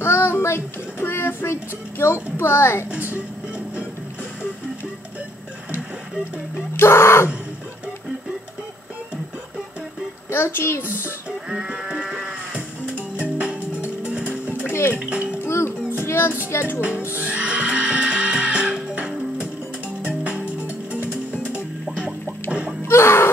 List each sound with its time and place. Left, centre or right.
0.0 s child singing: left
2.9 s speech: right
6.8 s a sound: left
10.3 s a woman's voice: left
11.2 s sheep: centre
12.3 s music: right
14.7 s music: left
15.0 s music: right
15.4 s music: left
16.0 s child singing: left
17.2 s music: right
22.8 s music: left